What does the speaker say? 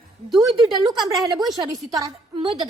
দুই দুইটা লোক আমরা হেলে বইসা রইছি, তোরা মধ্যে।